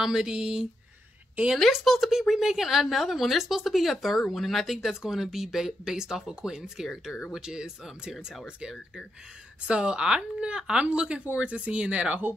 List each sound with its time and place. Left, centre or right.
0.0 s speech: centre
1.7 s speech: centre; by 12.2 s right